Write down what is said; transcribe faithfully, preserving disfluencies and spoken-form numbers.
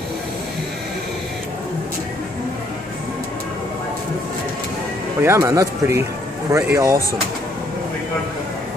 But yeah, man, that's pretty, pretty awesome.